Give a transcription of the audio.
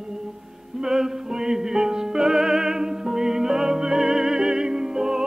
Med frihed spændt mine vinger.